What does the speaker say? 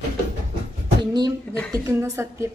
ഇനിയും ഞെട്ടിക്കുന്ന സത്യം.